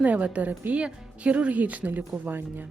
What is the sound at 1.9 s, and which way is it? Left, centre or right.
Speech, right.